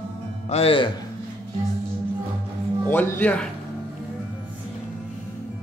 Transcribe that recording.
Aí. Olha.